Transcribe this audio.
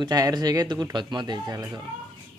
Cah RC ke tuku dot mod ya jelas kok.